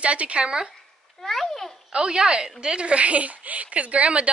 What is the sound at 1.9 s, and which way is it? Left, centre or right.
A woman's voice, right.